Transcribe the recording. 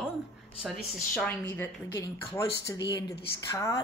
So this is showing me that we're getting close to the end of this card.